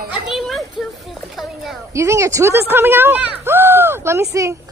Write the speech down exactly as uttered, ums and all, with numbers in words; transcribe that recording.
I think my tooth is coming out. You think your tooth is coming out? Yeah. Let me see.